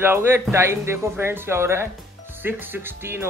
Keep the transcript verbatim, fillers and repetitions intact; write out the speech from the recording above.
जाओगे। टाइम देखो फ्रेंड्स क्या हो रहा है, सिक्स सिक्सटीन।